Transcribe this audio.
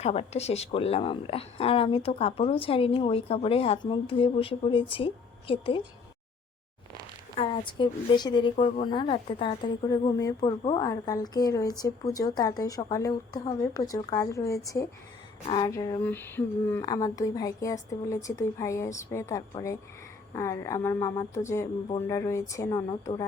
খাবারটা শেষ করলাম আমরা। আর আমি তো কাপড়ও ছাড়িনি, ওই কাপড়ে হাত মুখ ধুয়ে বসে পড়েছি খেতে। আর আজকে বেশি দেরি করব না, রাতে তাড়াতাড়ি করে ঘুমিয়ে পড়বো। আর কালকে রয়েছে পুজো, তাড়াতাড়ি সকালে উঠতে হবে, প্রচুর কাজ রয়েছে। আর আমার দুই ভাইকে আসতে বলেছি, দুই ভাই আসবে। তারপরে আর আমার মামার তো যে বোনরা রয়েছে, ননদ, ওরা।